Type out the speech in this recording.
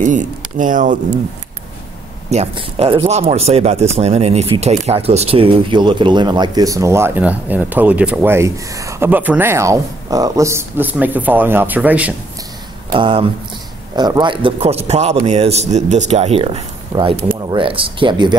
Now, yeah, there's a lot more to say about this limit, and if you take Calculus 2, you'll look at a limit like this in a totally different way. But for now, let's make the following observation. Right, of course, the problem is this guy here, right? 1 over x can't be evaluated.